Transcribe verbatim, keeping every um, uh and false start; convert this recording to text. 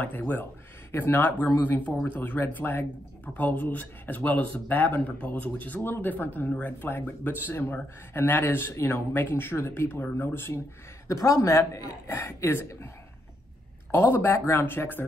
Like they will. If not, we're moving forward with those red flag proposals as well as the Babin proposal, which is a little different than the red flag, but, but similar. And that is, you know, making sure that people are noticing. The problem that is all the background checks they're